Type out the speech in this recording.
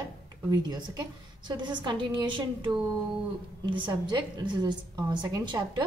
Videos. Okay, so this is continuation to the subject. This is the second chapter.